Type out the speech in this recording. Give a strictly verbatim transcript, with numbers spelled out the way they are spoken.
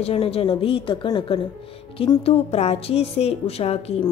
जन जन भीत कण कण, किंतु प्राची से उषा की।